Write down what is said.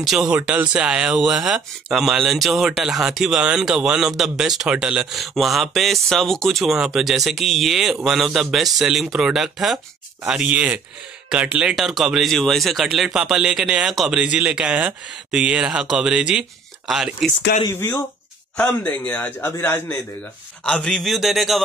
मालंचो hotel से आया हुआ है। मालंचो होटल हाथी बागान का one of the best hotel है। वहाँ पे सब कुछ, वहाँ पे जैसे कि ये one of the best selling product है। और ये कटलेट और कबरेजी, वैसे कटलेट पापा लेके नहीं आया, कबरेजी लेके आया है। तो ये रहा कबरेजी और इसका रिव्यू हम देंगे आज, अभिराज नहीं देगा। अब रिव्यू देने का।